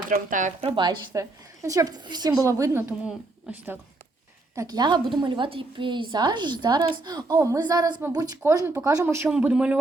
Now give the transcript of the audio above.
Так, пробачте. Ну, щоб всім було видно, тому ось так. Так, я буду малювати пейзаж зараз. О, ми зараз, мабуть, кожен покажемо, що ми будемо малювати.